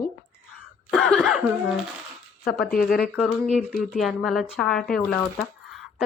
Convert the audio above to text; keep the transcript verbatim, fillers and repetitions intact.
चपाती वगैरे करून घेतली होती आणि मला चहा ठेवला होता. तर.